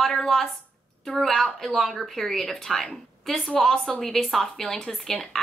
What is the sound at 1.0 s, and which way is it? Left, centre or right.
A woman's voice, centre.